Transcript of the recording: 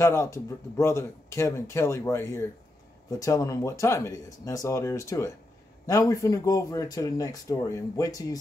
Shout out to the brother Kevin Kelly right here for telling them what time it is. And that's all there is to it. Now we're finna go over to the next story and wait till you